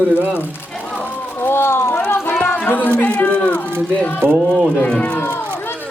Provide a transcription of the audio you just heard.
노래랑 김현정 선배님 노래를 듣는데 오, 네.